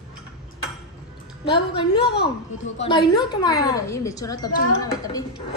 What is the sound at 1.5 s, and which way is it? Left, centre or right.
Speech, centre.